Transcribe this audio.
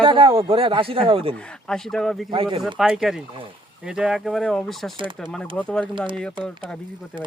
টাকা গড়ে 80 টাকা ওদের। 80 টাকা বিক্রি করতেছে পাইকারি। এটা একেবারে অবিশ্বাস্য একটা, মানে গতবার কিন্তু আমি এত টাকা বিক্রি করতে পারি।